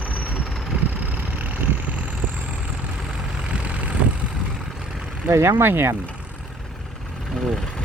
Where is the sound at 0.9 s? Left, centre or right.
Right.